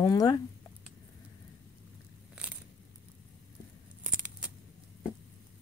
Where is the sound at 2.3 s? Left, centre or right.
Centre.